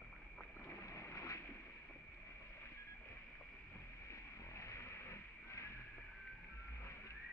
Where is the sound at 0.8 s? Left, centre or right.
Left.